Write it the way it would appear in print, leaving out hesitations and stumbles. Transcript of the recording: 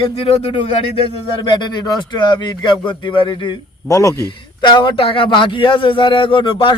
দিনও দুটো গাড়ি দিয়েছে স্যার, ব্যাটারি নষ্ট, আমি ইনকাম করতে পারিনি। বলো কি? তা আমার টাকা বাকি আছে স্যার এখনো।